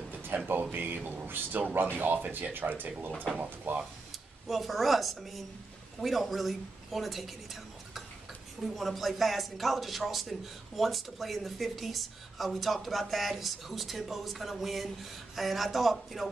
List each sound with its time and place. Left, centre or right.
0.1 s a sound: right
0.5 s speech: right
4.1 s a woman's voice: centre